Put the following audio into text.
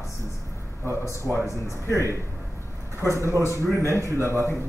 Of squatters in this period. Of course, at the most rudimentary level, I think